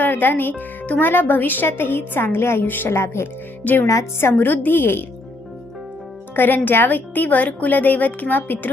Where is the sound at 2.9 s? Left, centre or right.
Left.